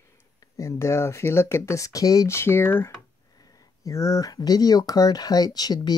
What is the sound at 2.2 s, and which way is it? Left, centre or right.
Speech, left.